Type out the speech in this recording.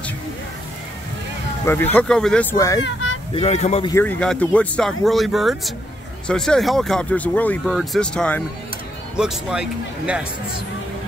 But if you hook over this way, you're going to come over here. You got the Woodstock Whirlybirds. So instead of helicopters, the Whirlybirds this time looks like nests.